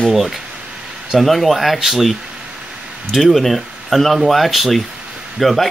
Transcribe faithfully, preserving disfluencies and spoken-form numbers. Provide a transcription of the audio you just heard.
Look. So I'm not gonna actually do an, I'm not gonna actually go back.